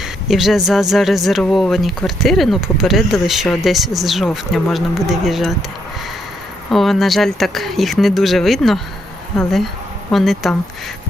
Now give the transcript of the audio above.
І вже за зарезервовані квартири, ну, попередили, що десь з жовтня можна буде в'їжджати. О, на жаль, так їх не дуже видно, але вони там.